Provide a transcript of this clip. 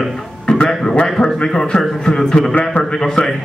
The white person, they go to church, and to the black person, they gonna say,